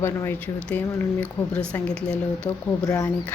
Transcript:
बनवायची होती म्हणून मी खोबरं सांगितलेलं होतं. खोबरं आणि.